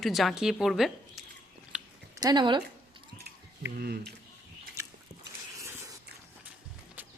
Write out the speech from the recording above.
একটু জাঁকিয়ে পড়বে, তাই না বলো? হুম।